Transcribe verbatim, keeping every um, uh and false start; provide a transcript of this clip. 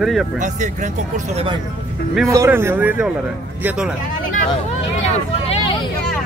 Sería, pues. Así, el gran concurso de baile. Mismo Solo premio, diez dólares. diez dólares.